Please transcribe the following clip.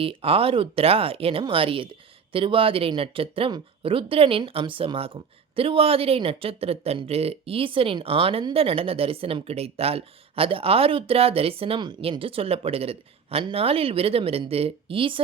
ஆருத்ரா என மாறியது. திருவாதிரை நட்சத்திரம் ருத்ரனின் அம்சமாகும். திருவாதிரை நட்சத்திரத்தன்று ஈசனின் ஆனந்த நடன தரிசனம் கிடைத்தால் அது ஆருத்ரா தரிசனம் என்று சொல்லப்படுகிறது. அந்நாளில் விரதமிருந்து ஈசன்.